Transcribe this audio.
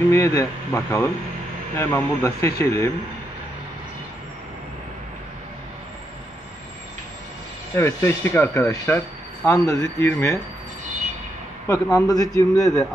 20'ye de bakalım. Hemen burada seçelim. Evet, seçtik arkadaşlar. Andazit 20. Bakın andazit 20'de de